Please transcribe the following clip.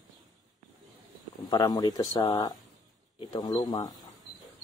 Kumpara mo dito sa itong luma.